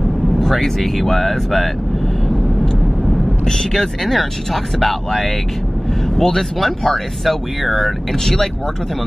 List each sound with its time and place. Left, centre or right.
0.4 s speech: centre
3.4 s speech: centre
7.2 s speech: centre